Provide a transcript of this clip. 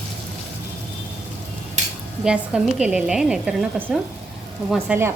Gas कमी केलेला आहे, नाहीतर ना कसं मसाले.